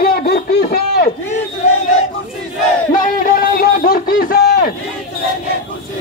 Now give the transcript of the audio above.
घुरकी से, जीत लेंगे कुर्सी से, नहीं डरेंगे घुरकी से। जीत लेंगे कुर्सी।